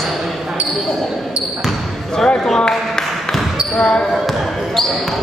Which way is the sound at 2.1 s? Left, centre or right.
Centre.